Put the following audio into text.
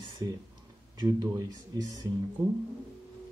C de 2 e 5.